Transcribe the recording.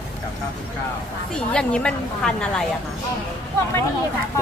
กับ 99 สีอย่างนี้มันพันธุ์อะไรอะคะ พวงมณีค่ะ